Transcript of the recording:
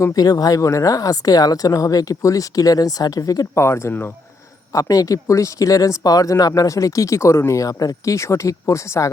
প্রিয় ভাই বোনেরা, আজকে আলোচনা হবে একটি police clearance certificate পাওয়ার জন্য। আপনি একটি পুলিশ ক্লিয়ারেন্স পাওয়ার জন্য আপনার আসলে কি কি করণীয়, আপনার কি সঠিক প্রসেস।